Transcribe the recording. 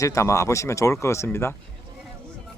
때 아마 와보시면 좋을 것 같습니다.